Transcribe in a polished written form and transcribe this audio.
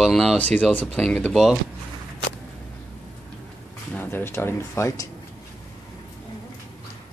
Well, now she's also playing with the ball. Now they're starting to fight.